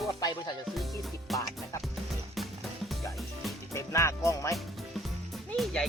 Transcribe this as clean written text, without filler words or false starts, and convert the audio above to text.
ทั่วไปบริษัทจะซื้อที่ 10 บาทนะครับ ใหญ่เต็มหน้ากล้องไหม นี่ใหญ่